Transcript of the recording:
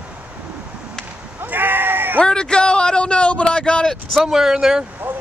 Where'd it go? I don't know, but I got it somewhere in there.